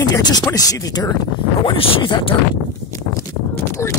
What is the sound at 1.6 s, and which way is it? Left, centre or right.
Speech, left.